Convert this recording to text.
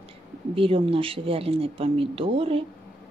Берем наши вяленые помидоры.